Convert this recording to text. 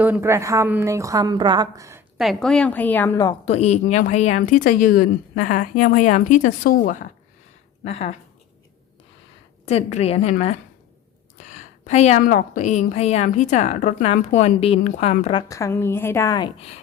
โดนกระทำในความรัก แต่ก็ยังพยายามหลอกตัวเอง ยังพยายามที่จะยืนนะคะ ยังพยายามที่จะสู้อะค่ะ นะคะ เจ็ดเหรียญเห็นไหม พยายามหลอกตัวเอง พยายามที่จะรดน้ำพรวนดินความรักครั้งนี้ให้ได้